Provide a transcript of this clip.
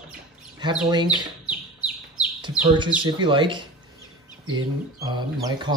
Have the link to purchase if you like in my